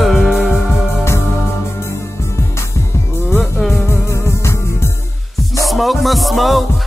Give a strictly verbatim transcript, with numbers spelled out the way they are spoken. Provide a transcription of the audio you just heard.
Smoke my smoke.